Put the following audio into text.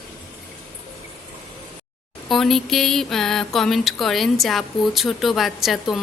অনেকেই কমেন্ট করেন যে আপু ছোট বাচ্চা।